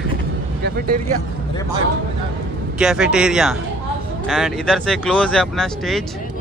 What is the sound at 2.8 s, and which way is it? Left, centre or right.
Speech, centre.